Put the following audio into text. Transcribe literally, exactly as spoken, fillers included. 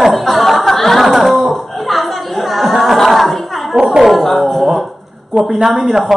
พี่ถามสวัสดีค่ะสวัสดีค่ะ โอ้โห กลัวปีหน้าไม่มีละคร